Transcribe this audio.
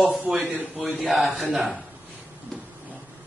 Hoff fwyd i'r bwyd iach yna?